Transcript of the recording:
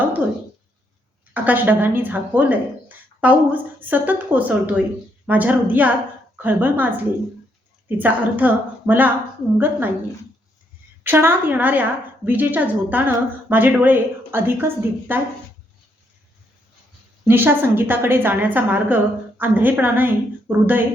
लावतोय. आकाश ढगांनी झाकवलंय. पाऊस सतत कोसळतोय. माझ्या हृदयात खळबळ माजली. तिचा अर्थ मला उमगत नाहीये. क्षणात येणाऱ्या विजेच्या झोतानं माझे डोळे अधिकच दिपतायत. निशा संगीताकडे जाण्याचा मार्ग आंधळेपणाने हृदय.